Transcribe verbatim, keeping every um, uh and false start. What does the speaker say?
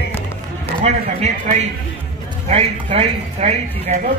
Juana también trae, trae, trae, trae tirador.